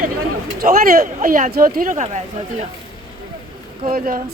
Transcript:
쪼가리, 야, 저 뒤로 가봐요. 저 뒤로. 그, 저.